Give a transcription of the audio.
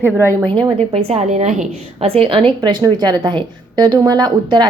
फेब्रुवारी महिन्यामध्ये पैसे आले नाही असे अनेक प्रश्न विचारत आहे. तर तुम्हाला उत्तर.